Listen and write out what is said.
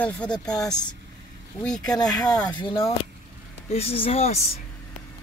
For the past week and a half, you know. This is us.